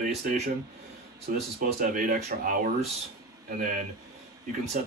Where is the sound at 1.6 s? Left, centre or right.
Right.